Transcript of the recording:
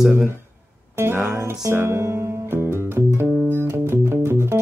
7, 9, 7.